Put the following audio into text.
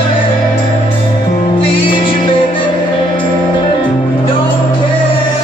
Leaves you, baby. Don't care.